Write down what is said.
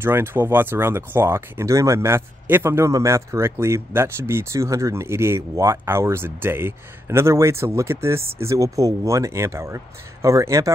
Drawing 12 watts around the clock, and doing my math, if I'm doing my math correctly, that should be 288 watt hours a day. Another way to look at this is it will pull 1 amp hour. However, amp